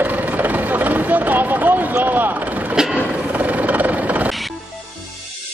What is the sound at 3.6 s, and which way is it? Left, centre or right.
Vehicle, right.